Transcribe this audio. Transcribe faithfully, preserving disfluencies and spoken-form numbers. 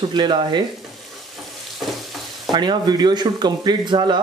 सुटलेला आहे आणि हा video shoot complete झाला.